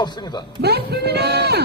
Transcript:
없습니다. 맞습니다.